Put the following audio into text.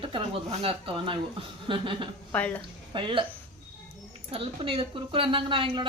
ಕರಗ್ಬೋದು ಹಂಗೆ ಆಗ್ತಾವ ನಾವು. ಪಳ್ಳ. ಪಳ್ಳ ಸ್ವಲ್ಪ ಇದು ಕುರುಕುರು ಅನ್ನಂಗೆ ನಾ ಹೆಂಗೆ ನೋಡ.